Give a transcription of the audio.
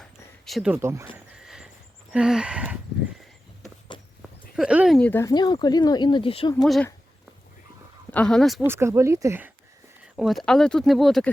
Ще дурдом. Леоніда, в нього коліно іноді що може. Ага, на спусках боліти. От, але тут не було таких.